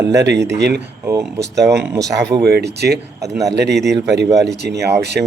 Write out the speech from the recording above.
നല്ല രീതിയിൽ പുസ്തകം മുസ്ഹഫ് മേടിച്ച് അത് നല്ല രീതിയിൽ പരിപാലിച്ച് ഇനി ആവശ്യം.